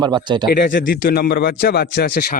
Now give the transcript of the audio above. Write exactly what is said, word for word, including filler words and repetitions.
বাচ্চা এটা। এটা হচ্ছে দ্বিতীয় নম্বর বাচ্চা, বাচ্চা আছে।